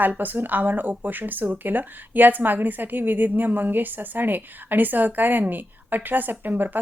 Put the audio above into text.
कालपासून आमरण उपोषण सुरू केलं. याच मागणीसाठी विधिज्ञ मंगेश ससाणे आणि सहकाऱ्यांनी 18 सप्टेंबरपासून.